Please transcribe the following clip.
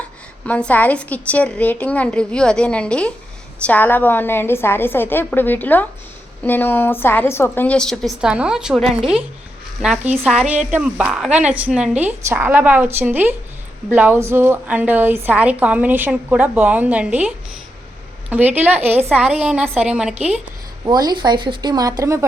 మన శారీస్కి ఇచ్చే rating and review అదేనండి. చాలా బాగున్నాయండి శారీస్ అయితే. ఇప్పుడు వీటిలో నేను శారీస్ ఓపెన్ చేసి చూపిస్తాను, చూడండి. నాకు ఈ శారీ అయితే బాగా నచ్చిందండి, చాలా బాగా వచ్చింది. బ్లౌజు అండ్ ఈ శారీ కాంబినేషన్ కూడా బాగుందండి. వీటిలో ఏ శారీ అయినా సరే మనకి ఓన్లీ 550 మాత్రమే.